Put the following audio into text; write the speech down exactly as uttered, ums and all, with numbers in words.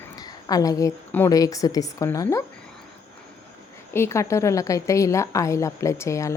అలాగే మూడు ఎగ్స్ తీసుకున్నాను. ఈ కటోరలకైతే ఇలా ఆయిల్ అప్లై చేయాలి.